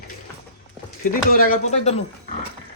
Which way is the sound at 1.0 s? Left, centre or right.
Left.